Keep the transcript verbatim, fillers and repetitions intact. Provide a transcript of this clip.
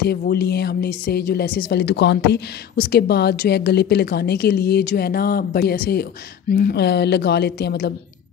थे वो लिए हैं हमने इससे, जो लेसेस वाली दुकान थी। उसके बाद जो है गले पे लगाने के लिए जो है ना बड़े ऐसे लगा लेते हैं, मतलब।